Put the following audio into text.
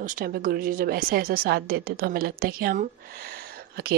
उस टाइम पे गुरुजी जब ऐसा ऐसा साथ देते तो हमें लगता है कि हम अकेले।